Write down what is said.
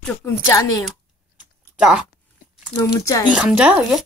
조금 짜네요. 짜. 너무 짜요. 이 감자야, 이게?